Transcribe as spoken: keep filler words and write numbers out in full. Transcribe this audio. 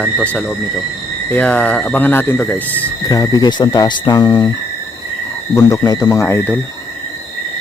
Santo sa loob nito. Kaya abangan natin to, guys. Grabe guys, ang taas ng bundok na ito, mga idol.